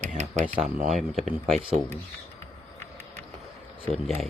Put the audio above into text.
ไปหาไฟ300มันจะเป็นไฟสูง ส่วนใหญ่